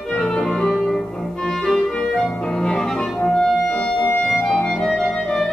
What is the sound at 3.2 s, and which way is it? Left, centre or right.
Clarinet, centre.